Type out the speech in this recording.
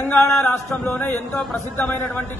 తెలంగాణ రాష్ట్రంలోనే ఎంతో ప్రసిద్ధమైనటువంటి